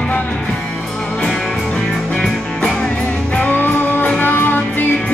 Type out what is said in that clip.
No, non ti.